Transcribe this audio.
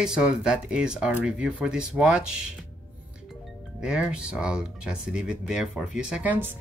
So that is our review for this watch there. So I'll just leave it there for a few seconds.